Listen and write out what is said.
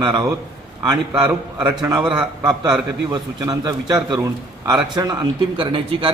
आहोत आणि प्रारूप आरक्षणावर प्राप्त हरकती व सूचनांचा विचार करून आरक्षण अंतिम करण्याची.